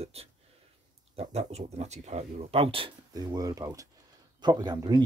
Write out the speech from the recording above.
That was what the Nazi Party were about. They were about propaganda. In